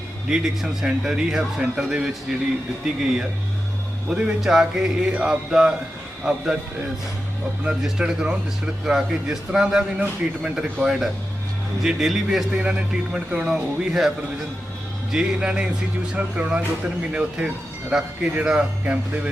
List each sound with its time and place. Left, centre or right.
0.3 s a man's voice: centre
4.1 s speech: centre
7.8 s a man's voice: centre
15.1 s speech: centre